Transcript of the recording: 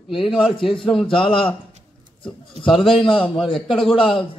లేని వారు చేసడం చాలా సరదైన, మరి ఎక్కడ కూడా.